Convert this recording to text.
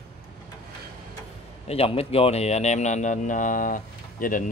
Cái dòng Micro thì anh em nên gia đình.